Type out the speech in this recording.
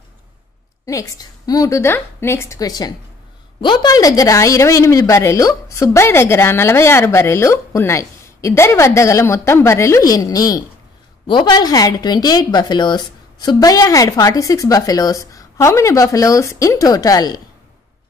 Next, move to the next question. Gopal దగ్గర 28 బర్రెలు, సుబ్బయ్య దగ్గర 46 బర్రెలు ఉన్నాయి. ఇద్దరి వద్ద గల మొత్తం బర్రెలు ఎన్ని? Gopal had 28 buffaloes, Subbaiah had 46 buffaloes. How many buffaloes in total?